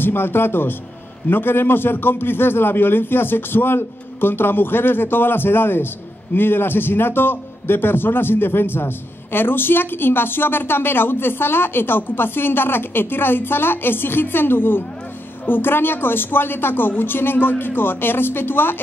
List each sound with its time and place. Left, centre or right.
0.0 s a man's voice: left